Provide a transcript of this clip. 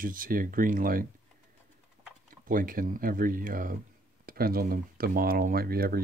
Should see a green light blinking every, depends on the model, might be every